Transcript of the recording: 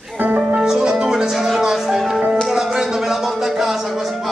Solo due ne sono rimaste. Una la prendo, me la porto a casa quasi.